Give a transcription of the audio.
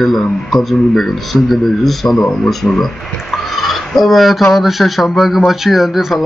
Kaçıncı dakikası geleceğiz. Hadi bakalım görüşmek üzere. Evet arkadaşlar, Şampiyonluk maçı geldi.